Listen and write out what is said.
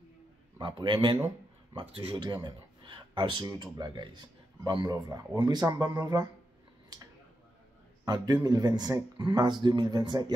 M ap renmen nou, m ap toujou renmen nou. Al sou YouTube la, guys. Ban m love la. Ou konn poukisa m ban m love la? An 2025, mas 2025.